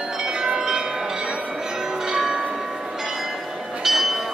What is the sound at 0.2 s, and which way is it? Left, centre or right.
Bell, right.